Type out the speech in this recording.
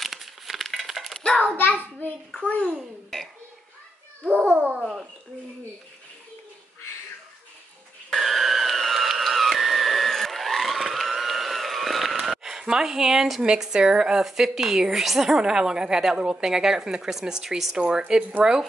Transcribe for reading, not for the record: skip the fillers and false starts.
No, that's big clean. Whoa. My hand mixer of 50 years. I don't know how long I've had that little thing. I got it from the Christmas tree store. It broke.